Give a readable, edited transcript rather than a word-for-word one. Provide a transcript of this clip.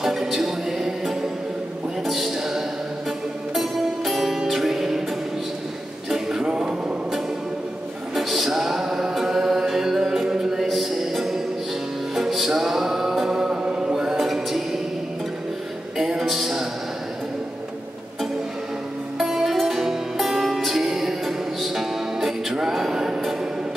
Do it with style. Dreams, they grow from silent places, somewhere deep inside. Tears, they dry.